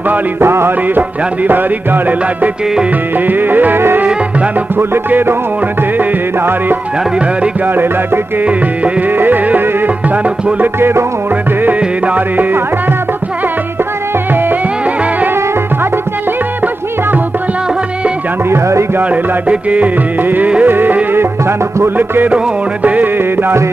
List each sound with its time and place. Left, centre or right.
0.4 s music: right
0.9 s music: right
5.9 s music: right
9.2 s music: right
10.8 s music: right
11.6 s music: right
18.5 s speech: right
19.0 s music: right